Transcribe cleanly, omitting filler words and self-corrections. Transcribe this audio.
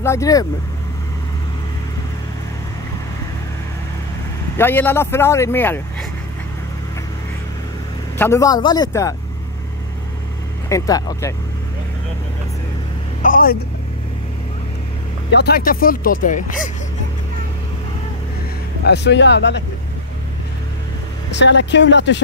Grym! Jag gillar LaFerrari mer. Kan du varva lite? Inte? Okej. Okay. Jag tankar fullt åt dig. Det är så jävla lätt. Så jävla kul att du